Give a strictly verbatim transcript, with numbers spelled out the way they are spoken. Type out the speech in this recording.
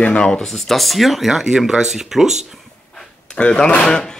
Genau, das ist das hier, ja, E M dreißig Plus. Äh, dann haben wir